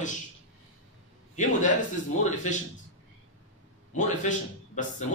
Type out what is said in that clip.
Hemodialysis more efficient، more efficient، بس.